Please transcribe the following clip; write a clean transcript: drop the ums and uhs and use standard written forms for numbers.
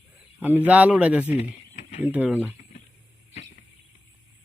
আমি জাল উড়াইতেছি, চিন্তা করো না।